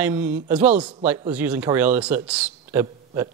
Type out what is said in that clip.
As well as like was using Coriolis at